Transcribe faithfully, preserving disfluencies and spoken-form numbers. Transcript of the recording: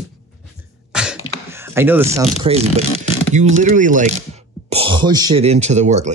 I know this sounds crazy, but you literally like push it into the work. Like,